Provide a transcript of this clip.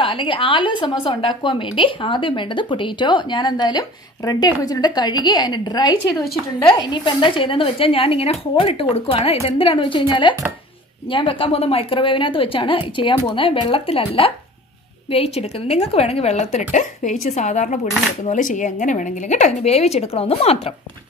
അല്ലെങ്കിൽ ആലു സമോസ ഉണ്ടാക്കുവാൻ വേണ്ടി ആദ്യം വേണ്ടത് പൊട്ടേറ്റോ. ഞാൻ എന്തായാലും റെഡി ആക്കി വെച്ചിട്ടുണ്ട്, കഴുകി അതിനെ ഡ്രൈ ചെയ്ത് വെച്ചിട്ടുണ്ട്. ഇനിയിപ്പോൾ എന്താ ചെയ്യുന്നതെന്ന് വെച്ചാൽ ഞാനിങ്ങനെ ഹോൾ ഇട്ട് കൊടുക്കുവാണ്. ഇതെന്തിനാന്ന് വെച്ച് കഴിഞ്ഞാൽ ഞാൻ വെക്കാൻ പോകുന്ന മൈക്രോവേവിനകത്ത് വെച്ചാണ് ചെയ്യാൻ പോകുന്നത്, വെള്ളത്തിലല്ല വേവിച്ചെടുക്കുന്നത്. നിങ്ങൾക്ക് വേണമെങ്കിൽ വെള്ളത്തിലിട്ട് വേവിച്ച് സാധാരണ പുഴുങ്ങിയെടുക്കുന്ന പോലെ ചെയ്യാം, എങ്ങനെ വേണമെങ്കിലും കേട്ടോ. ഇതിന് വേവിച്ചെടുക്കണമെന്ന് മാത്രം.